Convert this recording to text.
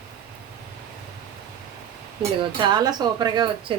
ఇదిగో చాలా సూపర్గా వచ్చింది.